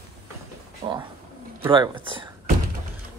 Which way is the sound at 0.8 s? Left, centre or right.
Centre.